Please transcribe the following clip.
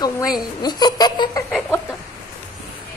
Công an.